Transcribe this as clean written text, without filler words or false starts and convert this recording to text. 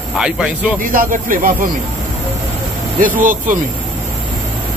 I find so. These are good flavor for me. This work for me.